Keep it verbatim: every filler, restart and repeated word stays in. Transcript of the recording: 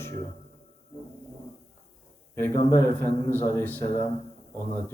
Peygamber Efendimiz Aleyhisselam ona